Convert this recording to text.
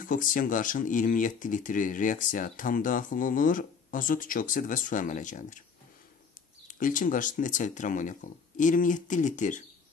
Oksigen qarışığının 27 litri reaksiya tam daxil olur. Azot 2 oksid və su əmələ gəlir. İlkin qarışıqda neçə litr amonyak olur? 27 litr.